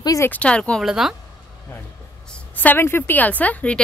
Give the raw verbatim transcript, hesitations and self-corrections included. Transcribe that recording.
Rupees extra இருக்கும், அவ்வளோதான். Seven fifty all sir retail.